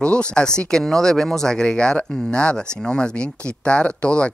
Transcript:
Produce. Así que no debemos agregar nada, sino más bien quitar todo.